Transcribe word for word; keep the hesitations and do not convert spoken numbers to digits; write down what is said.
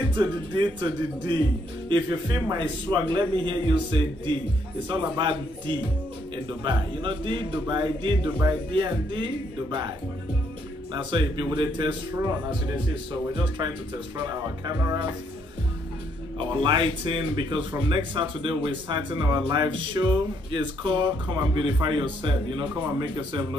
To the D to the D. If you feel my swag, let me hear you say D. It's all about D in Dubai. You know, D Dubai, D Dubai, D and D Dubai. Now, so if you with a test run, as you can see, so we're just trying to test run our cameras, our lighting, because from next Saturday we're starting our live show. It's called Come and Beautify Yourself. You know, come and make yourself look.